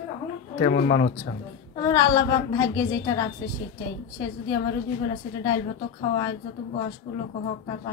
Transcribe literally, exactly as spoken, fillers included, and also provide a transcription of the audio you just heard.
কেমন মানুষ চান? আমার আল্লাহ পাক ভাগ্যে যেটা রাখছে সেটাই। সে যদি আমার দুই বেলা সেটা ডাল ভাত খাওয়ায়, যত বয়স্ক লোক হোক তার।